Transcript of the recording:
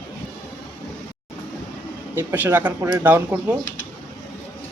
এই পাশে রাখার পরে ডাউন করব।